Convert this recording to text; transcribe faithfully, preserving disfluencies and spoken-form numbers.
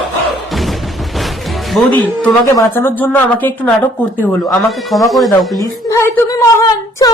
বৌদি, তোমাকে বাঁচানোর জন্য আমাকে একটু নাটক করতে হলো, আমাকে ক্ষমা করে দাও প্লিজ। ভাই, তুমি মহান।